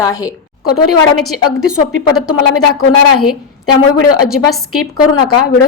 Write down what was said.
आहे. कटोरी वाढवण्याची अगदी सोपी पद्धत तुम्हाला मी दाखवणार आहे, त्यामुळे व्हिडिओ अजिबात स्किप करू नका. व्हिडिओ.